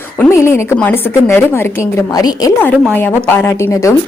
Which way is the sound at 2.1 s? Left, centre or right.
Left.